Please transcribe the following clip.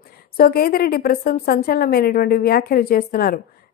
So Kethireddy ప్రస్తుతం సంచలనమైనటువంటి వ్యాఖ్యలు చేస్తున్నారు.